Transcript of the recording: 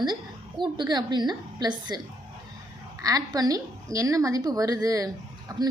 கூட்டுக அப்படின்னா plus add பண்ணி என்ன மதிப்பு வருது அப்படின்னு.